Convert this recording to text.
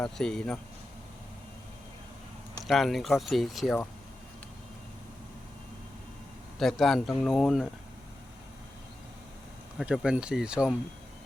สีเนาะ ก้านนี้ก็สีเขียว แต่ก้านตรงนู้น ก็จะเป็นสีส้ม